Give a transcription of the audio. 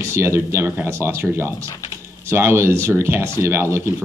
60 other Democrats lost their jobs. So I was sort of casting about looking for